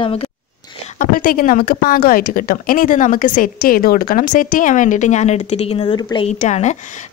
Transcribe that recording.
അപ്പോഴത്തേക്കും നമുക്ക് പാകമായിട്ട് കിട്ടും. ഇനി ഇത് നമുക്ക് സെറ്റ് ചെയ്ത് കൊടുക്കണം. സെറ്റ് ചെയ്യാൻ വേണ്ടിയിട്ട് ഞാൻ എടുത്തിരിക്കുന്നത് ഒരു പ്ലേറ്റാണ്.